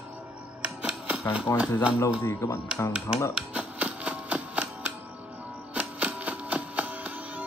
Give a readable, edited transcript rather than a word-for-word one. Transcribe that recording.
Càng coi thời gian lâu thì các bạn càng thắng lợi.